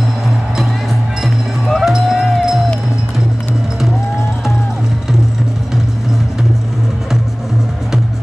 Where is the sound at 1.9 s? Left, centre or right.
Centre.